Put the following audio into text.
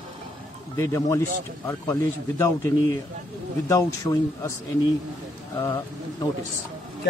They demolished our college without showing us any notice.